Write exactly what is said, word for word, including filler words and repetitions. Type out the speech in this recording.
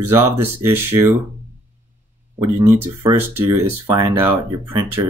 Resolve this issue, what you need to first do is find out your printer.